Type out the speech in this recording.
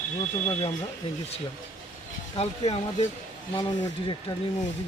গুরুতরভাবে আমরা এঙ্গেজ ছিলাম। কালকে আমাদের মাননীয় ডিরেক্টর নির্মল।